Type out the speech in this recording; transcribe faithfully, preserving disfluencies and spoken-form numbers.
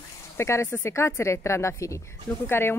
pe care să se cațere trandafirii, lucru care e un